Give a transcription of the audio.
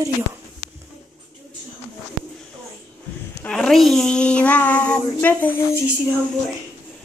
Video. Arriba, baby. Do you see the hoverboard?